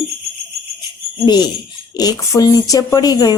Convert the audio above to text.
બે. એક ફૂલ નીચે પડી ગયું.